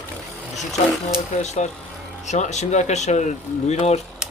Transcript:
Güçlü çarpma arkadaşlar. Şu an şimdi arkadaşlar Luinor.